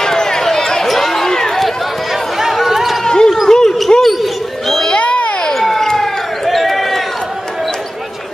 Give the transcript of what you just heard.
Muy bien.